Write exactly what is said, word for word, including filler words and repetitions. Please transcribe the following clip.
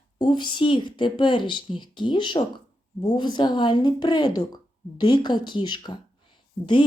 У всіх теперішніх кішок був загальний предок – дика кішка.